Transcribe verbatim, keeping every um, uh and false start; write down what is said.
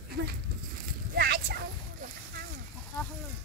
ឡាយចង់ខ្លាំងអស់ហ្នឹង។